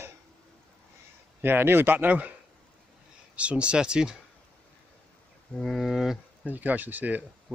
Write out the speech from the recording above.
Yeah, nearly back now. Sun setting. You can actually see it.